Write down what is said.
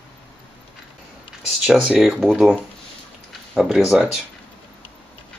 Сейчас я их буду обрезать.